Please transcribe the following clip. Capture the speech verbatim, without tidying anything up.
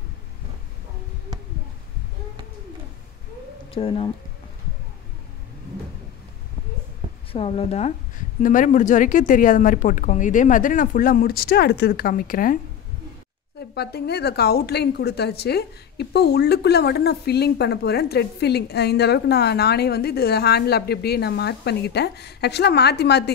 So நான் so அவ்வளோதான். இந்த மாதிரி முடிஞ்ச வரைக்கும் தெரியாத மாதிரி போட்டுக்கோங்க. இதே மாதிரி நான் ஃபுல்லாக முடிச்சுட்டு அடுத்தது காமிக்கிறேன். ஸோ இப்போ பார்த்தீங்கன்னா இதுக்கு அவுட்லைன் கொடுத்தாச்சு. இப்போ உள்ளுக்குள்ளே மட்டும் நான் ஃபில்லிங் பண்ண போகிறேன், த்ரெட் ஃபில்லிங். இந்த அளவுக்கு நான் நானே வந்து இது ஹேண்டில் அப்படி அப்படியே நான் மார்க் பண்ணிக்கிட்டேன். ஆக்சுவலாக மாற்றி மாற்றி.